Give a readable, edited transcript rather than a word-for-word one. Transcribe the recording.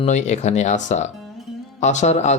এখানে আসা। আসার।